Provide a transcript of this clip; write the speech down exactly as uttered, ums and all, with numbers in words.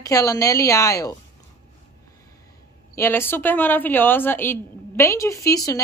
Aquela Nelly Isle. E ela é super maravilhosa e bem difícil, né?